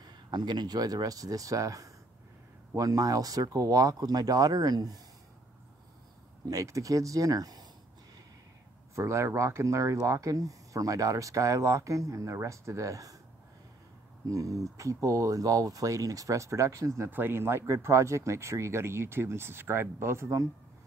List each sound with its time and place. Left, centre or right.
0.0 s speech: right
6.5 s speech: right
8.9 s speech: right
14.3 s speech: right
17.1 s speech: right